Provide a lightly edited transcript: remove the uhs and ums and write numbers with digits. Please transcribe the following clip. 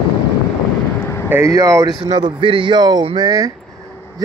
Hey, yo, this is another video, man.